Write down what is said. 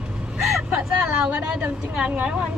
ภาษาเราก็ได้จำจริงงานงานวาง